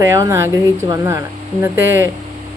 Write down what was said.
അറിയാമെന്ന് ആഗ്രഹിച്ച് വന്നതാണ്. ഇന്നത്തെ.